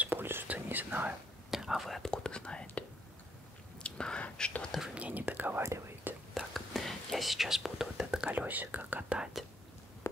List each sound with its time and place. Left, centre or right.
0.0 s whispering: right
1.5 s whispering: centre
3.8 s whispering: centre
4.9 s whispering: right
5.6 s whispering: right
6.3 s whispering: centre
8.3 s whispering: right
9.2 s whispering: centre